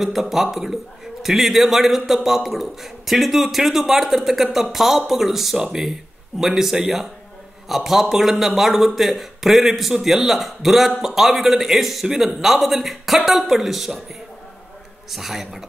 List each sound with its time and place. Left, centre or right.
0.0 s a man's voice: centre
15.0 s a man's voice: centre